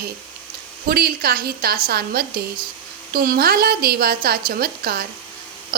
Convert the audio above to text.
पुढील काही तासांमध्येच तुम्हाला देवाचा चमत्कार.